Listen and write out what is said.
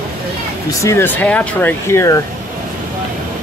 You see this hatch right here.